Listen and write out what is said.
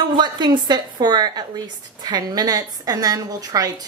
We'll let things sit for at least 10 minutes, and then we'll try